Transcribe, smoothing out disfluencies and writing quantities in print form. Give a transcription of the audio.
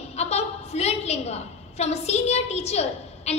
About FluentLingua from a senior teacher and